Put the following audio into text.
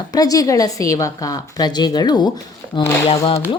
ಪ್ರಜೆಗಳ ಸೇವಕ. ಪ್ರಜೆಗಳು ಯಾವಾಗಲೂ.